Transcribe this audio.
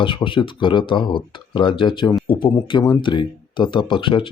आश्वासित करत आहोत. राज्याचे उपमुख्यमंत्री तथा पक्षाचे.